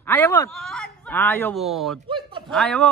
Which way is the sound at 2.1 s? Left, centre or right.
Centre.